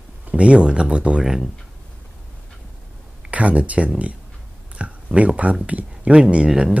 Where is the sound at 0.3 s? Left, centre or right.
Right.